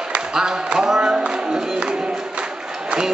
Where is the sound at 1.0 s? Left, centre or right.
Right.